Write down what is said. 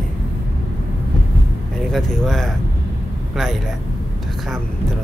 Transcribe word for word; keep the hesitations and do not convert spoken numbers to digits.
อันนี้ก็ถือว่า ใกล้แล้วถ้าข้ามถนน